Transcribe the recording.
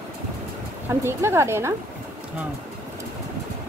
हम ठीक लगा रहे हैं ना? हाँ।